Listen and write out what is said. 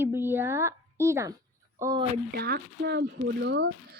কিবরিয়া ইরাম। ওর ডাক নাম হলো।